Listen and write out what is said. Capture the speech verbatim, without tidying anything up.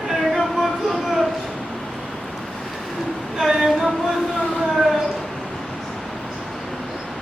எங்க போய் சொல்லுவேன்? நான் எங்க போய் சொல்லுவேன்?